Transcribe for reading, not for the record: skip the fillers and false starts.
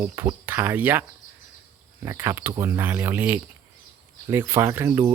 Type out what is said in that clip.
พุทธายะ นะครับ ทุกคนมาแล้วเลขฝาเครื่องดู